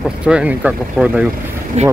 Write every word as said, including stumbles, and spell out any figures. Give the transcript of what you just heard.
Stoje ni kako hodaju.